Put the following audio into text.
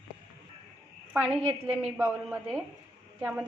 पाणी घेतले मी बाउलमध्ये, त्यामध्ये.